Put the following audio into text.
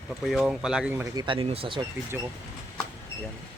Ito po yung palaging makikita ninyo sa short video ko. Ayan.